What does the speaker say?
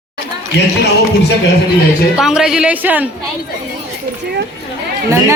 यांची नावं पुढच्या खेळासाठी लिहायचे. कॉंग्रॅच्युलेशन.